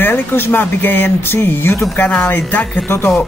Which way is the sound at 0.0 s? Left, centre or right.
Left.